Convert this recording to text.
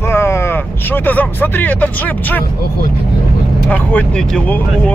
Что это за... Смотри, это джип, джип. Охотники, охотники. Охотники.